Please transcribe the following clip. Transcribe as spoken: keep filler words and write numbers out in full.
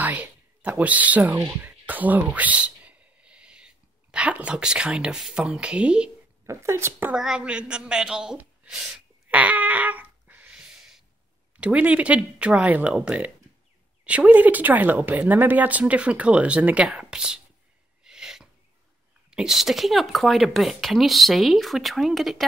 That was so close. That looks kind of funky. But there's brown in the middle. Ah. Do we leave it to dry a little bit? Should we leave it to dry a little bit and then maybe add some different colours in the gaps? It's sticking up quite a bit. Can you see if we try and get it down?